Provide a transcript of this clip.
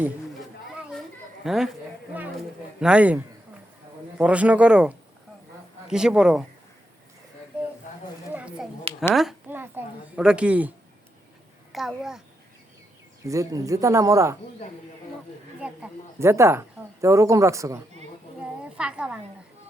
হ্যাঁ, নাইম, পড়াশোনা করো? কিসে পড়ো? হ্যাঁ, ওটা কি? জেতা না মরা? জেতা। তো ওরকম রাখছো কেন? ফাঁকা ভাঙ্গা।